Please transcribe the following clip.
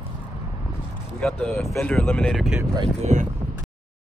We got the fender eliminator kit right there.